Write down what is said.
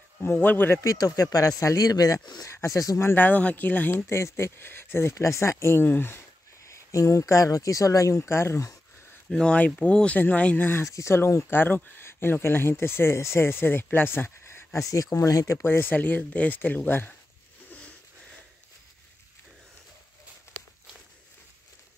Como vuelvo y repito, que para salir, ¿verdad?, hacer sus mandados aquí la gente se desplaza en un carro. Aquí solo hay un carro, no hay buses, no hay nada. Aquí solo un carro en lo que la gente se desplaza. Así es como la gente puede salir de este lugar.